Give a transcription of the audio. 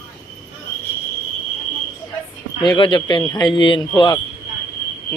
นี่ก็จะเป็นไฮยีนพวก